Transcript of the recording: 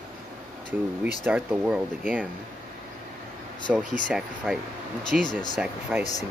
to restart the world again. So Jesus sacrificed.